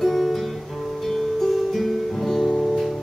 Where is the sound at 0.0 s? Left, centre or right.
Centre.